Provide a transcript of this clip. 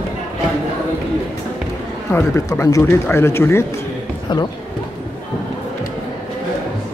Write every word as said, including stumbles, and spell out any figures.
هذا بيت طبعا جوليت، عائلة جوليت. حلو.